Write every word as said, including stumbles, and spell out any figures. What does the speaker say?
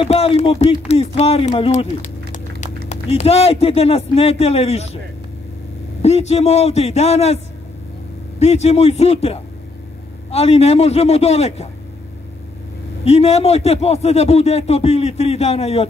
Bavimo bitnim stvarima, ljudi. I dajte da nas ne dele više. Bićemo ovde i danas, bićemo i sutra, ali ne možemo doveka. I nemojte posle da bude eto bili tri dana i otišli.